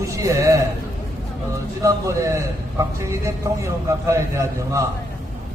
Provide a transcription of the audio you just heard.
2시에 지난번에 박정희 대통령 각하에 대한 영화.